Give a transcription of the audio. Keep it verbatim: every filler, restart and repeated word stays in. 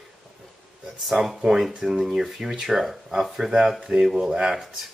At some point in the near future, after that, they will act.